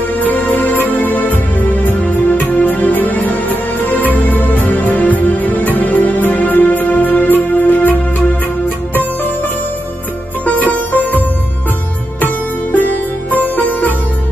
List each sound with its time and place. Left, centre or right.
0.2 s music: left
10.4 s music: left
12.7 s music: left